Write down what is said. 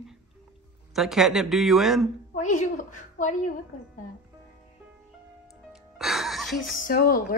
That catnip do you in? Why do you look like that? She's so allergic.